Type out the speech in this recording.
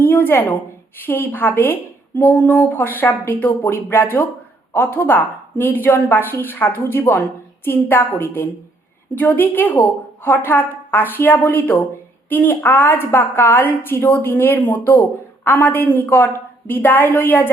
তিনিও যেন সেইভাবে মৌন ভস্মাবৃত পরিব্রাজক অথবা নির্জনবাসী সাধুজীবন চিন্তা করিতেন। যদি কেহ হঠাৎ আসিয়া বলিত, তিনি আজ বা কাল চিরদিনের মতো আমাদের নিকট বিদায় লইয়া।